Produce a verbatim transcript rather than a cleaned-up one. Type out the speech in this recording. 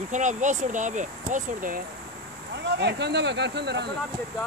Gürkan abi bas orada abi. Bas orada ya. Arkanda bak, arkanda Rami.